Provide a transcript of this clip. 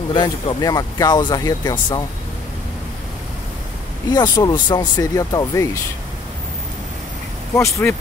Um grande problema, causa retenção. E a solução seria talvez construir